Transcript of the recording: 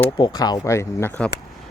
ปกข่าวไปนะครับ